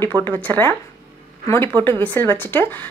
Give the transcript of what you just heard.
போட்டு வச்சிடுறேன். மூடி போட்டு விசில் வச்சுட்டு.